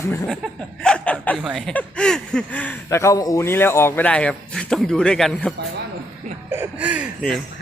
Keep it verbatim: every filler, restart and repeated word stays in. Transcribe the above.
ปีใหม่ แต่เข้ามาอูนี้แล้วออกไม่ได้ครับ ต้องอยู่ด้วยกันครับ นี่